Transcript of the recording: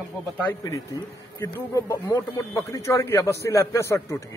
हमको बताई प्रीति कि दो गो मोट मोट बकरी चढ़ गया, बस सिलेपे सट टूट गया।